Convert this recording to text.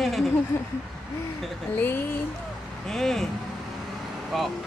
លី អូ។